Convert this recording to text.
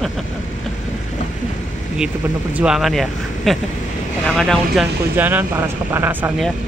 Begitu penuh perjuangan ya. Kadang-kadang hujan kehujanan, panas kepanasan ya.